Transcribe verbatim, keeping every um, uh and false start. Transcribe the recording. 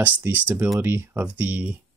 The stability of the